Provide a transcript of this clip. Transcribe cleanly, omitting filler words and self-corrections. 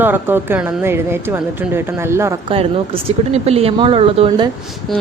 ഉറക്കമൊക്കെ ഉണർന്ന് എഴുന്നേറ്റ് വന്നിട്ടുണ്ട് കേട്ടോ. നല്ല ഉറക്കമായിരുന്നു. ക്രിസ്റ്റിക്കുട്ടൻ ഇപ്പോൾ ലിയമോളുള്ളതുകൊണ്ട്.